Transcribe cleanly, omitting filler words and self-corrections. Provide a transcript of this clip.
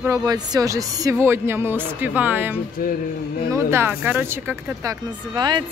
Пробовать все же сегодня мы успеваем. Ну да, короче, как-то так называется.